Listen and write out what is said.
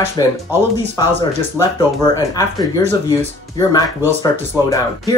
Bin, all of these files are just left over, and after years of use, your Mac will start to slow down. Here